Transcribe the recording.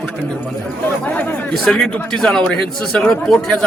गोष्ट निर्माण झाली. ही सगळी दुभती जनावरे, ह्यांचं सगळं पोट ह्या.